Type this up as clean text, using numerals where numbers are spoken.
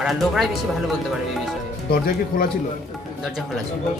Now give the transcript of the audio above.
পাড়ার লোকরাই বেশি ভালো বলতে পারবে এই বিষয়ে। দরজা কি খোলা ছিল? দরজা খোলা ছিল।